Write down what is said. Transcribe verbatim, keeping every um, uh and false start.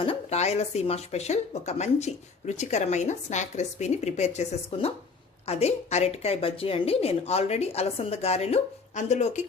మనం రాయలసీమ స్పెషల్ ఒక మంచి రుచికరమైన స్నాక్ రెసిపీని ప్రిపేర్ చేసేసుకుందాం. అదే అరటికాయ బజ్జీ అండి. నేను ఆల్రెడీ అలసంద గారెలు, అందులోకి.